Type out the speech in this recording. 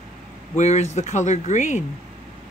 Where is the color green?